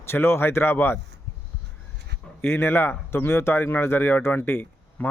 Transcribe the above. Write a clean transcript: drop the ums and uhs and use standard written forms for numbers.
చలో హైదరాబాద్. ఈ నెల 9వ తారీఖు నాడు జరిగేటువంటి.